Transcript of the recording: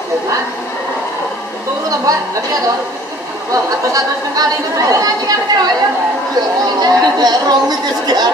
Hah? Turu to, Mbak? Lah piye to? Atus-atus nang kali ngono. Ya, rong iki.